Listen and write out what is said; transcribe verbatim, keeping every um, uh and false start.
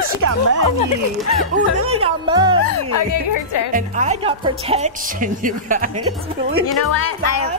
She got money. Ooh, Lily got money. Okay, your turn. And I got protection, you guys. You know what? I.